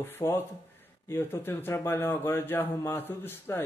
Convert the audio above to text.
Foto, e eu estou tendo um trabalhão agora de arrumar tudo isso daí.